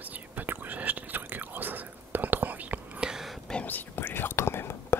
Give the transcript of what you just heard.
Bah, du coup j'ai acheté des trucs, oh ça donne trop envie. Même si tu peux les faire toi-même, bah,